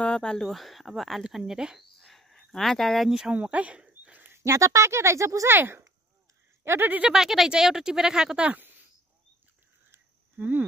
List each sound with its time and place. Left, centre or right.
0.0 s speech: centre
1.8 s speech: centre
3.3 s a sound: centre
4.3 s speech: right
5.5 s speech: right
7.1 s speech: centre
9.8 s a sound: right